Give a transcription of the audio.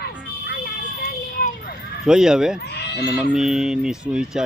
જોઈએ હવે અને મમ્મીની શું ઈચ્છા.